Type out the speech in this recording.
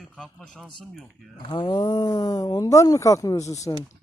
Kalkma şansım yok ya. Ha, ondan mı kalkmıyorsun sen?